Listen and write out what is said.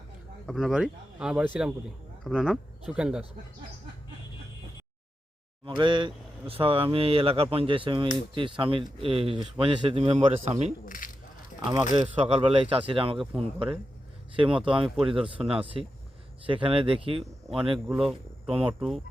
আপনার বাড়ি? আমার বাড়ি শ্রীরামপুরে। আপনার নাম? সুখেন দাস। আমাকে আমি এই এলাকার পঞ্চায়েত সমিতির স্বামী, এই পঞ্চায়েত সমিতি মেম্বারের স্বামী। আমাকে সকালবেলায় চাষিরা আমাকে ফোন করে, সেই মতো আমি পরিদর্শনে আসি। সেখানে দেখি অনেকগুলো টমেটো।